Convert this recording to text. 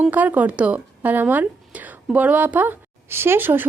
অহংকার করত। আর আমার বড় আপা, সে শ্বশুর।